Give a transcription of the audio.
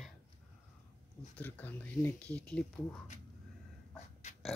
பூத்துருக்காங்க. இன்னைக்கு இட்லி பூ.